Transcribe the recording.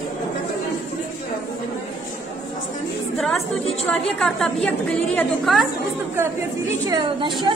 Здравствуйте, человек, арт-объект, галерея Докарт, выставка «Величие на счастье».